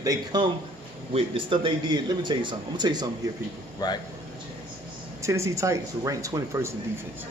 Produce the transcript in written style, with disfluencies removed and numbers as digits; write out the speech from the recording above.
They come with the stuff they did. Let me tell you something. I'm going to tell you something here, people. Right. Tennessee Titans were ranked 21st in defense.